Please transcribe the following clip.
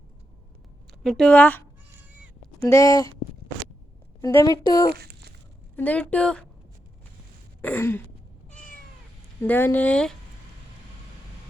മിട്ടു വാ. എന്തേ എന്തേ മിട്ടു, എന്തേ മിട്ടു, എന്തേ?